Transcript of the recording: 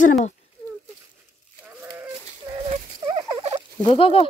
Go, go, go.